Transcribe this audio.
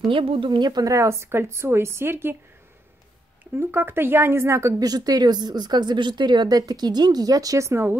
Не буду. Мне понравилось кольцо и серьги. Ну, как-то я не знаю, как за бижутерию отдать такие деньги. Я, честно,